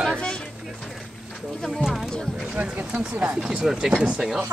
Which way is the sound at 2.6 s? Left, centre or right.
Right.